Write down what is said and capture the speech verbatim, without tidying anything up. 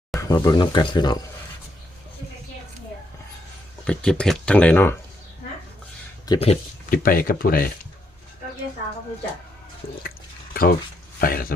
มาเบิ่งน้ำกันพี่น้อง ไปเก็บเห็ดทั้งใดเนาะ เก็บเห็ดที่ไปกับผู้ใด ก็เยสาวก็ผู้จัด เขาไปแล้ว。